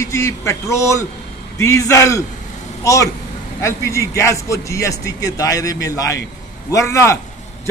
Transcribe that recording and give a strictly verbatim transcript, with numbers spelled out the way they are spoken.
जी petrol, diesel और L P G gas को G S T के दायरे में लाएं, वरना।